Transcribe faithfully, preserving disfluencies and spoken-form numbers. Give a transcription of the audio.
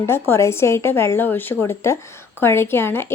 കുറേശ്ശെയായിട്ട് വെള്ളം ഒഴിച്ച് കൊടുത്ത് കുഴയ്ക്കുകയാണ്.